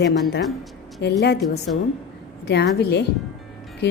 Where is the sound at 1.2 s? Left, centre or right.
Left.